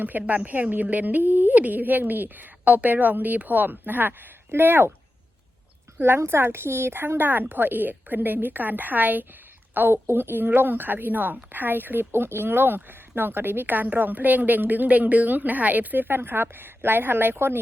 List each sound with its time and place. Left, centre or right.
0.0 s speech: right
6.0 s speech: right
9.9 s speech: right